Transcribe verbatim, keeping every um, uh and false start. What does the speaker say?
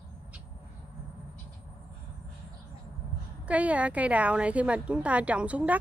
Cái cây đào này khi mà chúng ta trồng xuống đất.